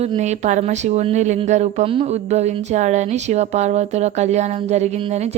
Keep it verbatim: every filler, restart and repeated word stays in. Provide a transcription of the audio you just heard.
పరమశివుని లింగ రూపం ఉద్భవించాడని, శివ పార్వతుల కళ్యాణం జరిగిందని.